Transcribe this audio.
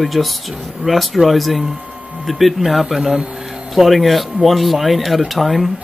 Just rasterizing the bitmap, and I'm plotting it one line at a time.